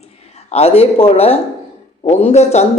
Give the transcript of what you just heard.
அதே போல் உங்கள் சந்த.